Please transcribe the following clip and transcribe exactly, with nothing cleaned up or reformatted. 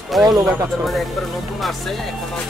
All over কাজ করা। একবারে নতুন আসছে এখনো।